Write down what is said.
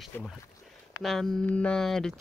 してもらって。まんまる。